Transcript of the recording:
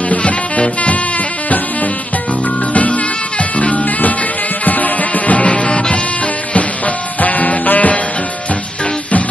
(no speech)